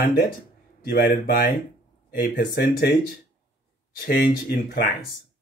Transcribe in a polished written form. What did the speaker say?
Demanded divided by a percentage change in price.